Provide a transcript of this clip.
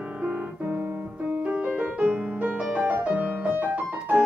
(no speech)